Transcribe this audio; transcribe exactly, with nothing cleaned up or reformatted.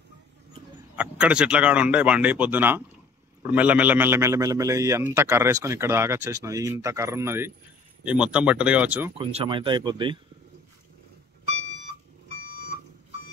అక్కడ చెట్ల కాడ ఉండే బండి పొద్దున. ఇప్పుడు మెల్ల మెల్ల మెల్ల మెల్ల మెల్ల మెల్ల ఎంత కర్ర వేసుకొని ఇక్కడ దాకా వచ్చేసిన. ఇంత కర్ర ఉన్నది, ఈ మొత్తం పట్టది కావచ్చు, కొంచెం అయితే అయిపోద్ది.